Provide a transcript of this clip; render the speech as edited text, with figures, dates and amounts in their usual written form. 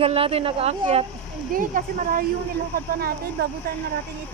Tagal natin nakaakyat. Hindi, kasi malayo yung nilakad pa natin bago tayo narating ito.